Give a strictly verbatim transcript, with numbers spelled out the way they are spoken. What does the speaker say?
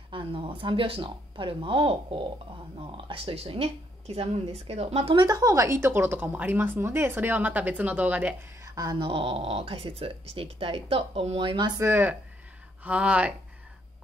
あの三拍子のパルマをこうあの足と一緒にね刻むんですけど、まあ、止めた方がいいところとかもありますので、それはまた別の動画であの解説していきたいと思います。はい。